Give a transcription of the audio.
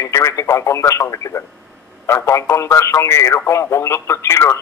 Intimacy কঙ্কনদার সঙ্গে ছিলেন, কারণ কঙ্কনদার সঙ্গে এরকম বন্ধুত্ব ছিল।